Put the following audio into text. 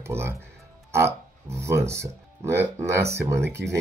Polar avança, né? Na semana que vem.